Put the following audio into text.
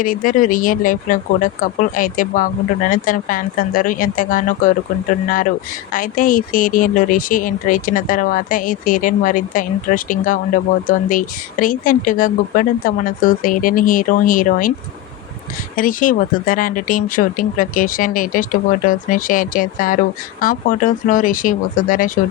వీరిద్దరూ రియల్ లైఫ్లో కూడా కపుల్ అయితే బాగుంటుందని తన ఫ్యాన్స్ అందరూ ఎంతగానో కోరుకుంటున్నారు. అయితే ఈ సీరియల్లో రిషి ఎంట్రీ ఇచ్చిన తర్వాత ఈ సీరియల్ మరింత ఇంట్రెస్టింగ్గా ఉండబోతోంది. రీసెంట్గా Guppedantha Manasu serial hero heroine Rishi Vasudhara and team shooting location latest ఫొటోస్ని share చేశారు. ఆ ఫొటోస్లో రిషి వసుధర.